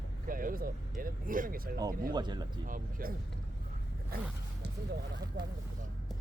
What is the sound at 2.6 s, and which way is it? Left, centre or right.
Speech, right.